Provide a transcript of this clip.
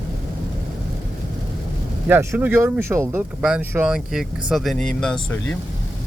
Ya şunu görmüş olduk. Ben şu anki kısa deneyimden söyleyeyim.